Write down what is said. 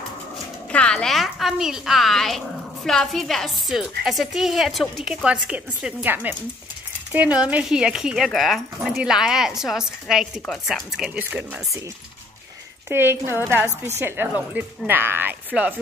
Carla og Mil, ej. Fluffy, vær sød. Altså, de her to, de kan godt skændes lidt en gang med dem. Det er noget med hierarki at gøre, men de leger altså også rigtig godt sammen, skal jeg lige skynde mig at sige. Det er ikke noget, der er specielt alvorligt. Nej, Fluffy.